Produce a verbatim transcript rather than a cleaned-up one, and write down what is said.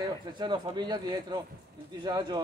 Se c'è una famiglia dietro, il disagio.